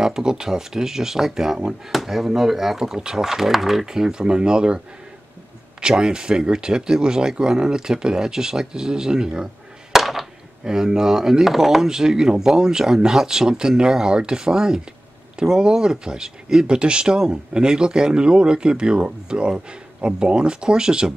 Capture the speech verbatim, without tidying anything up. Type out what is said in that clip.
Apical tuft is, just like that one. I have another apical tuft right here. It came from another giant fingertip. It was like right on the tip of that, just like this is in here. And, uh, and these bones, you know, bones are not something they're hard to find. They're all over the place. But they're stone. And they look at them and say, oh, that can't be a, a, a bone. Of course it's a